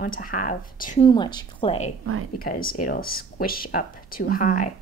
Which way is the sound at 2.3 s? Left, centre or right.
Left.